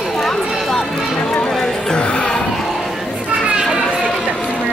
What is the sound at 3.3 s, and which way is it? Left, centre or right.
Chatter, right.